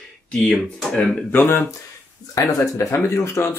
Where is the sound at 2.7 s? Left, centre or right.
Left.